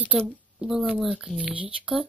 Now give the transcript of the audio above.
Это была моя книжечка.